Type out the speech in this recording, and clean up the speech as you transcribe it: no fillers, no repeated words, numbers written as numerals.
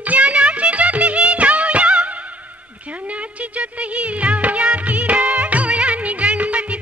ज्ञानाची ज्योत ही लावया, ज्ञानाची ज्योत ही लावया की डोळ्यांनी गणपती.